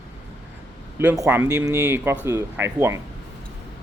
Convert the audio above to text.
เรื่องความนิ่มนี่ก็คือหายห่วง